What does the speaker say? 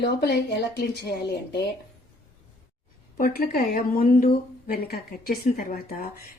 లోపల ఎలా క్లీన్ చేయాలి అంటే, పొట్లకాయ ముందు వెనక కట్ చేసిన తర్వాత.